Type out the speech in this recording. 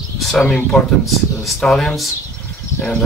Some important stallions, and